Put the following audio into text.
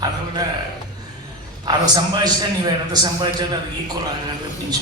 அதை விட அதை சம்பாதிச்சா நீ வேறு எதை சம்பாதிச்சாலும் அது ஈக்குவல் ஆகாது அப்படின்னு.